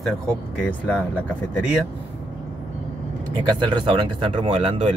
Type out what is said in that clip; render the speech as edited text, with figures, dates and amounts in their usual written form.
Hop, que es la cafetería. Y acá está el restaurante que están remodelando,